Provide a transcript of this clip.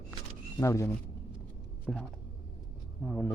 എന്നാ പിടിച്ചോ മീൻ? ആ, കൊണ്ട്.